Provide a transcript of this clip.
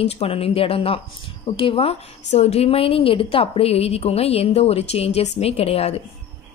பண்ணணும், இந்த இடம் தான். ஓகேவா? ஸோ ரிமைனிங் எடுத்து அப்படியே எழுதிக்கோங்க, எந்த ஒரு சேஞ்சஸுமே கிடையாது.